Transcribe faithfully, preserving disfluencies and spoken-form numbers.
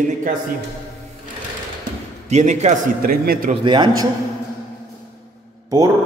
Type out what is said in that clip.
Tiene casi, tiene casi tres metros de ancho por